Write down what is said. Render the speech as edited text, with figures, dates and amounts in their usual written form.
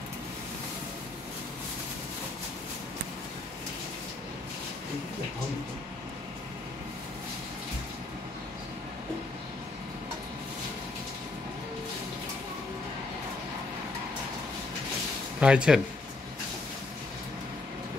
Paicen.